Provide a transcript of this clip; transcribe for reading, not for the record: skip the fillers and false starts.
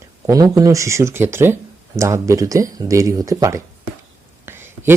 কোনো কোনো শিশুর ক্ষেত্রে দাঁত বেরোতে দেরি হতে পারে।